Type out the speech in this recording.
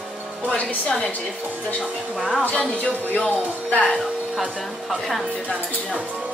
我把这个项链直接缝在上面。哇哦，这样你就不用戴了。好的，好看，就大概是这样子。